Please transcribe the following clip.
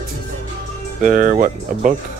They're what, a buck?